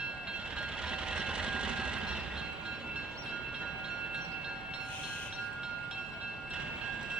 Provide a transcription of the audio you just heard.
(no speech)